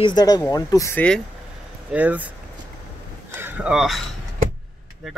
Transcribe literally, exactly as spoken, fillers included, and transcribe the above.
That I want to say is uh, that.